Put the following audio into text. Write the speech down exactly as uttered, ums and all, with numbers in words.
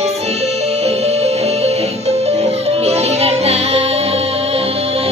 Sí, mi libertad.